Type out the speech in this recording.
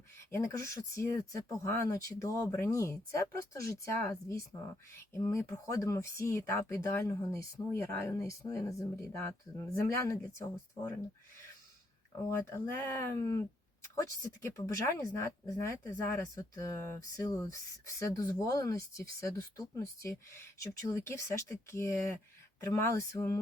Я не кажу, що це погано чи добре. Ні, це просто життя, звісно. І ми проходимо всі етапи, ідеального не існує, раю не існує на землі. Да? Земля не для цього створена. От, але хочеться таке побажання, знаєте, зараз, от в силу вседозволеності, вседоступності, щоб чоловіки все ж таки тримали свою